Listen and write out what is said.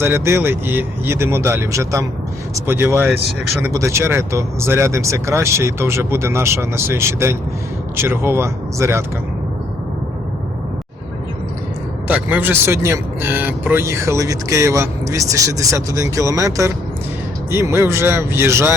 Зарядили і їдемо далі. Вже там, сподіваюсь, якщо не буде черги, то зарядимося краще, і то вже буде наша на сьогоднішній день чергова зарядка. Так, ми вже сьогодні проїхали від Києва 261 кілометр, і ми вже в'їжджаємо.